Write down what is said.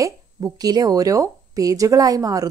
ബുക്കിലെ ഓരോ പേജുകളായി മാറുന്നു.